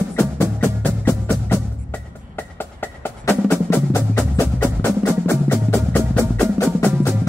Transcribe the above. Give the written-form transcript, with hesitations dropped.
(no speech)